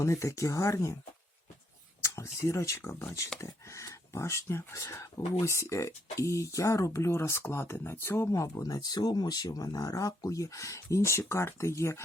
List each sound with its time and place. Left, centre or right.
0.0 s speech: left
2.0 s speech: left
8.3 s speech: left